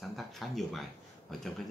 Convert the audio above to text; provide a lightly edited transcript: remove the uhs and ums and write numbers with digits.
Sáng tác khá nhiều bài ở trong cái.